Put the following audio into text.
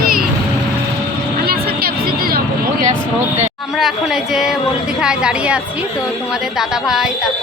আমি আজকে কেএফসিতে যাবো। আমরা এখন এই যে ওল্ড দীঘায় দাঁড়িয়ে আছি। তো তোমাদের দাদা ভাই, তারপর।